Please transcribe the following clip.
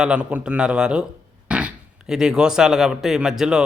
అనుకుంటున్నారు వారు. ఇది గోశాల కాబట్టి మధ్యలో.